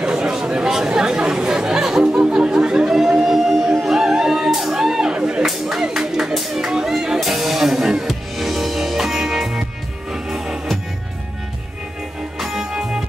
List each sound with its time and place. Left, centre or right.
0.0 s chatter: centre
3.3 s music: centre
5.1 s a sound: right
5.4 s music: centre
12.4 s music: centre